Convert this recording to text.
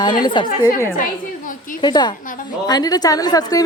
Channel subscribe ചെയ്യണം കേട്ടാ. ആന്റിയുടെ ചാനൽ സബ്സ്ക്രൈബ്.